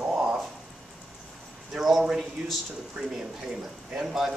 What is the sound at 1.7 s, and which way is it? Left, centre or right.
Speech, centre.